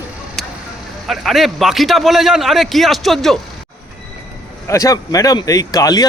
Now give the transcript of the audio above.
আরে বাকিটা বলে যান। আরে কি আশ্চর্য। আচ্ছা ম্যাডাম, এই কালিয়া।